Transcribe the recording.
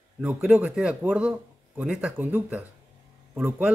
No creo que esté de acuerdo con estas conductas, por lo cual